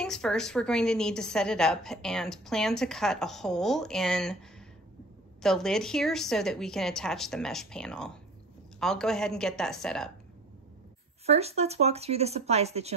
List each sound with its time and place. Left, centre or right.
0.0 s a woman's voice: centre
5.4 s a woman's voice: centre
11.2 s speech: centre